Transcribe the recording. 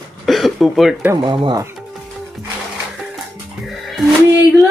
উপরটা মামা। তুমি এইগুলো।